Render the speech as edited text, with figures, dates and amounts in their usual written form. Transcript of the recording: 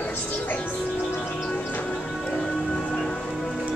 Stingrays.